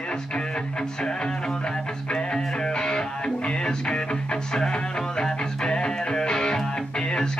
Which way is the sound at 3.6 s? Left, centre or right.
Left.